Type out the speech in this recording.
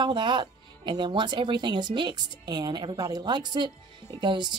All that, and then once everything is mixed and everybody likes it, it goes